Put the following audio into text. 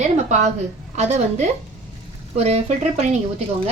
நம்ம பாகு அதை வந்து ஒரு ஃபில்டர் பண்ணி நீங்கள் ஊற்றிக்கோங்க.